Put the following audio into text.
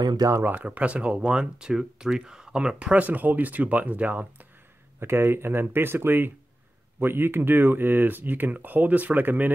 Down rocker. Press and hold. 1, 2, 3. I'm going to press and hold these two buttons down. Okay, and then basically what you can do is you can hold this for like a minute.